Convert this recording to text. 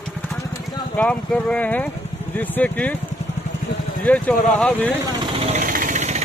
काम कर रहे हैं, जिससे कि ये चौराहा भी।